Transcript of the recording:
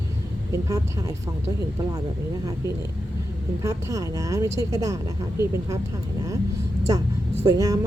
เป็นภาพถ่ายของเจ้าหินประหลอดแบบนี้นะคะ พี่เนี่ยเป็นภาพถ่ายนะไม่ใช่กระดาษนะคะ พี่เป็นภาพถ่ายนะจะสวยงาม